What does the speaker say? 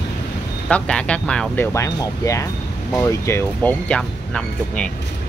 Tất cả các màu đều bán một giá 10.450.000.